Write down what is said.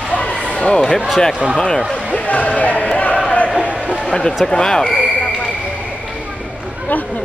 Oh, hip check from Hunter. Hunter took him out.